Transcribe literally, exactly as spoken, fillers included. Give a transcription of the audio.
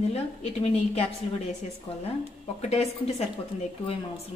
ఇందులో vitamin E capsule కూడా వేసేసుకోవాలా. ఒక్కటి వేసుకుంటే సరిపోతుంది, ఎక్కువ ఏం అవసరం.